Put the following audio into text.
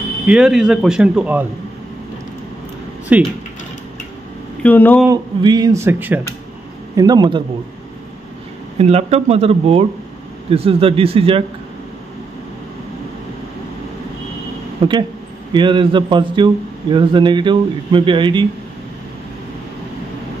Here is a question to all. See, you know V in section in the motherboard. In laptop motherboard, this is the DC jack. Okay, here is the positive, here is the negative, it may be ID.